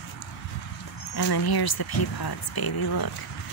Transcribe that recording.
And then here's the pea pods, baby, look.